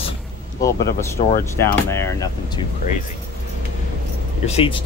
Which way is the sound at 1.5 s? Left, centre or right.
Centre.